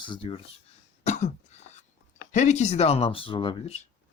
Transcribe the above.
Diyoruz. Her ikisi de anlamsız olabilir.